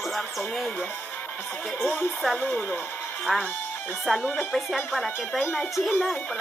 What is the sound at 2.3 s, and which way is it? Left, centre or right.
Speech, left.